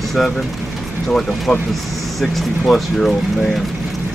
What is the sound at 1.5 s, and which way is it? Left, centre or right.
Speech, centre.